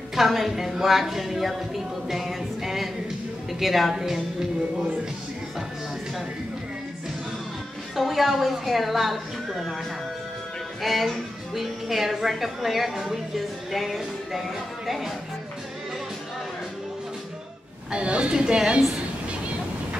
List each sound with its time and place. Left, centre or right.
0.1 s a woman's voice: centre
7.9 s a woman's voice: centre
10.8 s a woman's voice: centre
13.7 s music: centre
14.9 s a woman's voice: centre
17.9 s a woman's voice: right